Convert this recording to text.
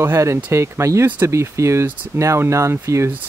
Go ahead and take my used to be fused, now non-fused